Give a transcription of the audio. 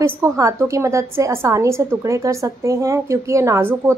इसको हाथों की मदद से आसानी से टुकड़े कर सकते हैं क्योंकि ये नाजुक होता।